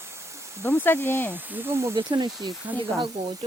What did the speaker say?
너무 싸지? 이거 뭐 몇천 원씩 하기도 그러니까. 하고.